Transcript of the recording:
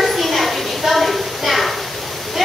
Scene that we'd be filming. Now,